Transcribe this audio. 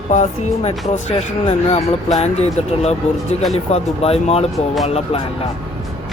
പാസിയു metro സ്റ്റേഷനിൽ നിന്ന് നമ്മൾ പ്ലാൻ ചെയ്തിട്ടുള്ള Burj Khalifa Dubai mall പോകാനുള്ള പ്ലാനിലാണ്.